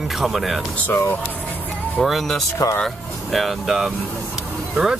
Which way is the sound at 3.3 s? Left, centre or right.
Centre.